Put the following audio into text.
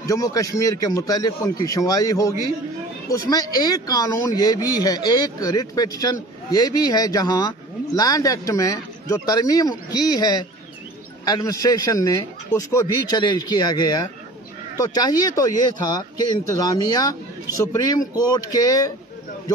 जम्मू कश्मीर के मुतालिक उनकी सुनवाई होगी। उसमें एक कानून ये भी है, एक रिट पिटिशन ये भी है जहां लैंड एक्ट में जो तरमीम की है एडमिनिस्ट्रेशन ने, उसको भी चैलेंज किया गया। तो चाहिए तो ये था कि इंतज़ामिया सुप्रीम कोर्ट के जो।